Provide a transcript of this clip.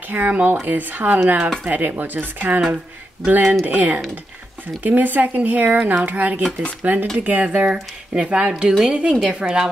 Caramel is hot enough that it will just kind of blend in. So give me a second here and I'll try to get this blended together. And if I do anything different, I